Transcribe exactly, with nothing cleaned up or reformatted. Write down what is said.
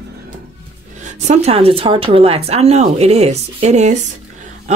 Sometimes it's hard to relax. I know it is. It is.